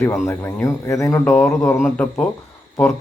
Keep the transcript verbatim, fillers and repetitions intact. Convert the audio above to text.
വന്നേക്കണം. ഇനി ഏതെങ്കിലും ഡോറ് തുറന്നിട്ടപ്പോൾ പുറത്ത്.